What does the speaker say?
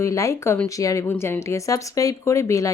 Like, comment, share এবং চ্যানেলটিকে subscribe করে বেল।